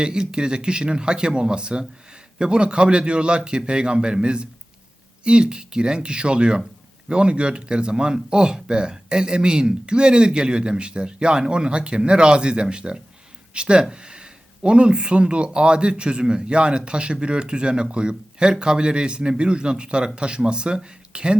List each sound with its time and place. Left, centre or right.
0.0 s speech: centre